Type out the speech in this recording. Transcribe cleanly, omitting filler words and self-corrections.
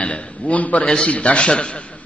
वो उन पर ऐसी दहशत।